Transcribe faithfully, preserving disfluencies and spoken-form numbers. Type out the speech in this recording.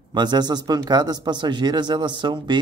Mas essas pancadas passageiras, elas são bem